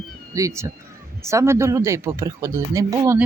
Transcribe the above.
Дивіться, саме до людей поприходили. Не було ні.